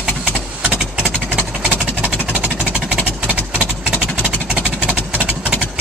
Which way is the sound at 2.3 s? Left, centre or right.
Right.